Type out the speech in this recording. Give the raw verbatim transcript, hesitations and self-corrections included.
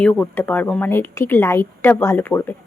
করতে পারবো, মানে ঠিক লাইটটা ভালো পড়বে।